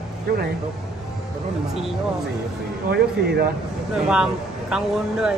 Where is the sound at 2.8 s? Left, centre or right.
Right.